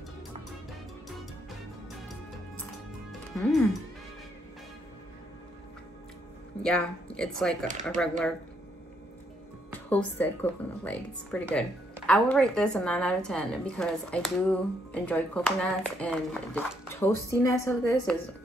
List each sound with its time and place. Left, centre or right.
3.1 s music: centre
6.6 s speech: centre
9.8 s speech: centre